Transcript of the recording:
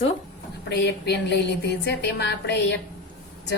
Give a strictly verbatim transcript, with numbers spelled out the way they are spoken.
આપણે એક પેન લઈ લીધી છે, તેમાં આપણે એક.